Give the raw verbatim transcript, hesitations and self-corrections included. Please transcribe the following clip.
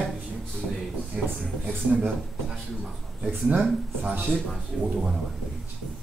이십분의 X. X는 몇? 사십오. X는 사십오 도가 나와야 되겠지.